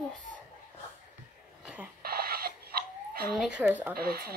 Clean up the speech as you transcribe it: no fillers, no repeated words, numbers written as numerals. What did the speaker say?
Okay. And make sure it's all the way turned.